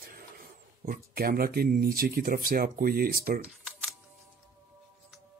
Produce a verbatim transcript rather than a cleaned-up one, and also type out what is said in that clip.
और कैमरा के नीचे की तरफ से आपको ये इस पर।